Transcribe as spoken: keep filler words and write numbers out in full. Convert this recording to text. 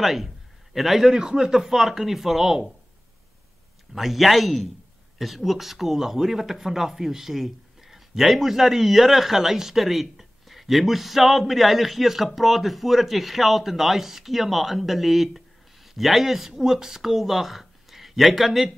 En hy is nou die grootste vark in die verhaal. Maar jy is ook skuldig. Hoor jy wat ek vandag vir jou sê? Jy moes na die Here geluister het. Jy moes self met die Heilige Gees gepraat het voordat jy geld in daai skema inbelê het. Jy is ook skuldig. Jy kan net.